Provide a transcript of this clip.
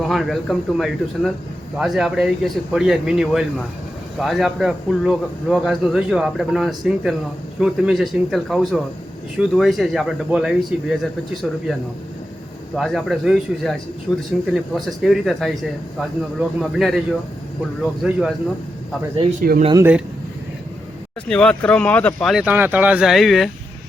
Chauhan, welcome to my YouTube channel. તો આજે આપણે આવી ગયા છીએ ખોડિયાર મિની ઓઇલમાં. તો આજે આપણે ફૂલ બ્લોગ આજનો જોઈજો. આપણે બનાવવાના સિંગતેલનો. શું તમે જે સિંગતેલ ખાવ છો એ શુદ્ધ હોય છે? જે આપણે ડબ્બો લાવી છીએ 2500 રૂપિયાનો. તો આજે આપણે જોઈશું જે આ શુદ્ધ સિંગતેલની પ્રોસેસ કેવી રીતે થાય છે. તો આજનો બ્લોગમાં બન્યા રહેજો, ફૂલ બ્લોગ જોઈજો આજનો. આપણે જઈશું હમણાં અંદર. ની વાત કરવામાં આવે તો પાલીતાણા તળાજા હાઈવે.